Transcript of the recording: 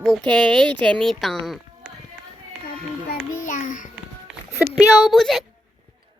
오케이, 재밌다. 바비바비야. Spear object.